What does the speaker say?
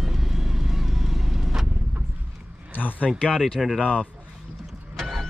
Oh, thank God he turned it off.